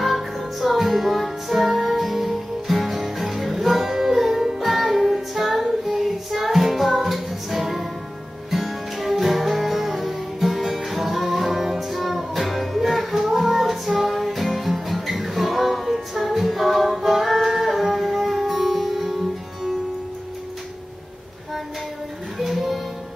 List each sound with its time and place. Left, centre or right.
0.0 s music: centre
22.4 s music: centre